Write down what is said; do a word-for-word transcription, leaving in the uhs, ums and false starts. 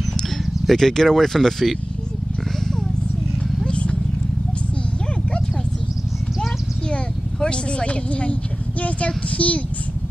Okay, get away from the feet. Horsey, horsey, horsey, you're a good horsey. You're cute. Horses like attention. You're so cute.